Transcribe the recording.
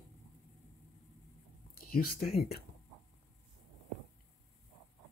You stink.